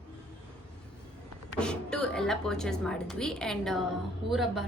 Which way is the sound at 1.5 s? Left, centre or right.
Centre.